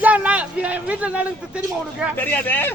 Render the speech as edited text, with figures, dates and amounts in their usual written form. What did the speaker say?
ஏன் வீட்டுல நடக்குது தெரியுமா உனக்கு? தெரியாது.